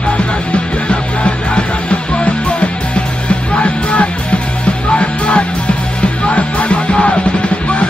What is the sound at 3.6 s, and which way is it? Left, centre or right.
Music, left.